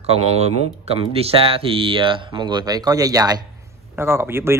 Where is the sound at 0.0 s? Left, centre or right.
Right.